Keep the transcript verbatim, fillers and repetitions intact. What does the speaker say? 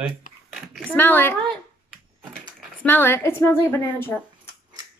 Smell it. Smell it. It smells like a banana chip.